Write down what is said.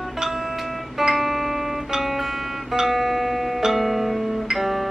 (no speech)